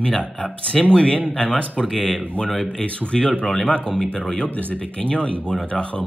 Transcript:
Mira, sé muy bien, además, porque, bueno, he sufrido el problema con mi perro Job desde pequeño y, bueno, he trabajado